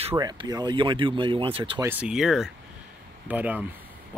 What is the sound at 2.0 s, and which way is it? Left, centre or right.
Speech, centre.